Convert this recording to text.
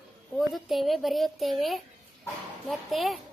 ಓದುತ್ತೇವೆ, ಬರೆಯುತ್ತೇವೆ ಮತ್ತೆ.